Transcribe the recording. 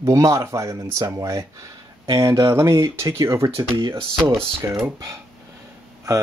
We'll modify them in some way. And let me take you over to the oscilloscope.